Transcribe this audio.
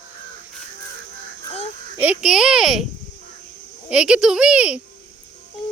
এ কে? এ কি তুমি?